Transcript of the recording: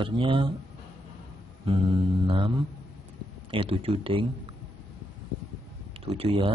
6, 7 ding, 7 ya.